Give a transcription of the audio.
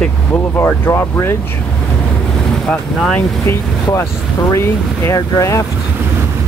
Boulevard drawbridge, about 9 feet plus 3 air draft.